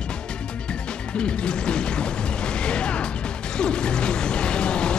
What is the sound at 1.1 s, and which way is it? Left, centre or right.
Music, left.